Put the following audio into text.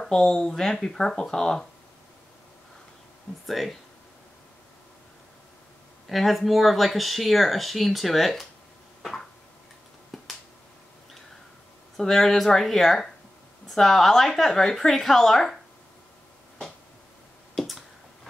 Purple, vampy purple color. Let's see. It has more of like a sheen to it. So there it is right here. So I like that, very pretty color.